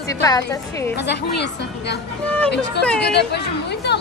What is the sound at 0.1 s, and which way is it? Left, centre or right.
Speech, centre.